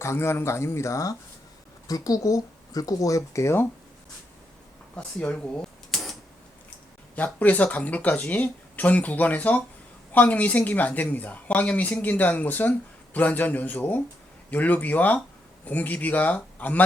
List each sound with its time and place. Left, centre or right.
0.0 s speech: left
4.9 s speech: centre
5.9 s a sound: centre
7.2 s speech: left